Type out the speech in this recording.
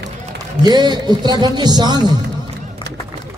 ये उत्तराखंड की शान है।